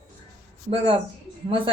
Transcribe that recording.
बघा. मसाला.